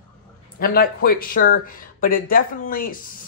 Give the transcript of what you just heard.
I'm not quite sure, but it definitely